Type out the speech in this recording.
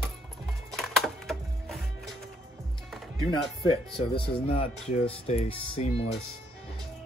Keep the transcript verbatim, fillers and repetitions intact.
Do not fit. So this is not just a seamless